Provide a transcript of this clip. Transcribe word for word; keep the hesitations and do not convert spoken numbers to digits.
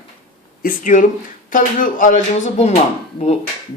istiyorum. Tabii bu aracımızı bununla bu.